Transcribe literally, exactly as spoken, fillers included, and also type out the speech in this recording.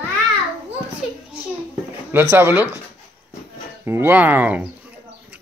Wow, what's it? Let's have a look. Wow.